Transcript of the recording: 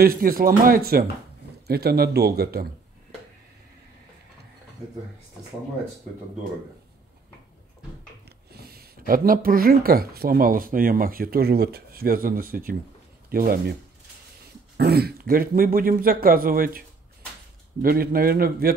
Если сломается, это надолго там. Это, если сломается, то это дорого. Одна пружинка сломалась на Ямахе, тоже вот связана с этими делами. Говорит, мы будем заказывать. Говорит, наверное,